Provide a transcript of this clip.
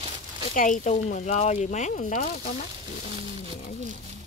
Cái cây tôi mà lo gì máng mình đó có mắt gì đâu nhẹ với mẹ.